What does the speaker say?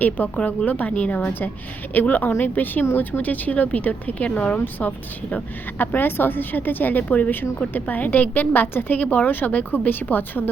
এই পকোড়াগুলো বানিয়ে নেওয়া যায়। এগুলো অনেক বেশি মুচমুচে ছিল, ভিতর থেকে নরম সফট ছিল। আপনারা সসের সাথে চাইলে পরিবেশন করতে পারেন। দেখবেন বাচ্চা থেকে বড় সবাই খুব বেশি পছন্দ।